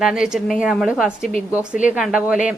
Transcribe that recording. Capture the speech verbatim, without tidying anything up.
എന്താണെന്ന് വെച്ചിട്ടുണ്ടെങ്കിൽ നമ്മൾ ഫസ്റ്റ് ബിഗ് ബോക്സിൽ കണ്ട പോലെ.